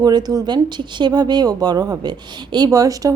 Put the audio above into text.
গড়ে তুলবেন ঠিক সেভাবেই ও বড় হবে। এই বয়সটা।